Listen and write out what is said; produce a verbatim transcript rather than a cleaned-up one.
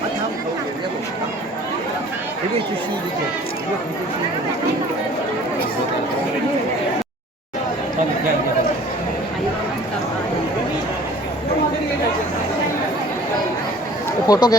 Photo घे.